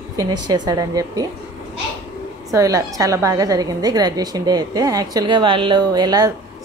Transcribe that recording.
Finish చేశాడని చెప్పి. So ఇలా చాలా బాగా జరిగింది గ్రాడ్యుయేషన్ డే అయితే. యాక్చువల్గా వాళ్ళు ఎలా